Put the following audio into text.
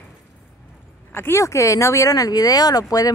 Aquellos que no vieron el video lo pueden